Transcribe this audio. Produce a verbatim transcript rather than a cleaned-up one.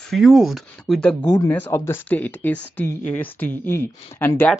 Fused with the goodness of the state, S T S T E, and that.